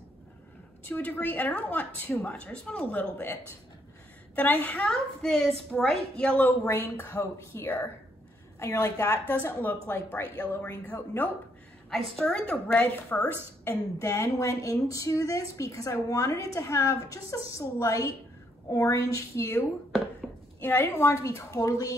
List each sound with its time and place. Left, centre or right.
0.8 s a woman's voice: left; by 2.9 s centre
3.2 s a woman's voice: left
4.4 s a woman's voice: left
5.2 s a woman's voice: centre
6.6 s a woman's voice: left
7.6 s a woman's voice: left
8.5 s a woman's voice: left
9.3 s a woman's voice: left
11.9 s a woman's voice: centre
12.8 s a woman's voice: left
13.7 s a woman's voice: left
20.6 s a woman's voice: left
20.9 s a woman's voice: left